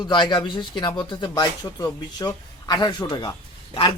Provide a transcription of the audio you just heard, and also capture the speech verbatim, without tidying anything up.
জায়গা বিশেষ কিনা পড়তেছে বাইশশো, চব্বিশশো, আঠারোশো টাকা। আর।